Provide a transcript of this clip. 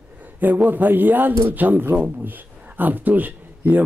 Εγώ θα αγιάζω τους ανθρώπους αυτούς.